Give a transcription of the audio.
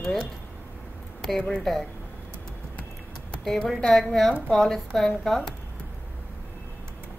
With table tag. Table tag में हम call span का।